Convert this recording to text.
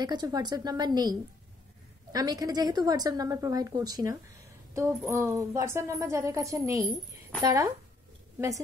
কাছে WhatsApp number নেই, আমি এখানে যেহেতু WhatsApp number provide করছি না, তো হোয়াটসঅ্যাপ নাম্বার যাদের কাছে নেই তারা মেসেঞ্জার।